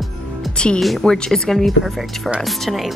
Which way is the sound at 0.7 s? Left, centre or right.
Centre.